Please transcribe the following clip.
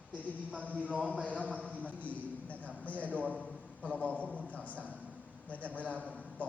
แต่จริงๆบางทีร้องไปแล้วบางทีมันดีนะครับ ไม่ใช่โดนพรบข้อมูลข่าวสารเหมือนอย่างเวลาผมบอก